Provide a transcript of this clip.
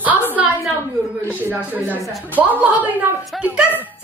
Asla inanmıyorum öyle şeyler söylersen. Vallahi da inanmıyorum. Git kız.